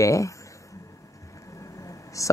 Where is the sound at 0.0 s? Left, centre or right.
Left.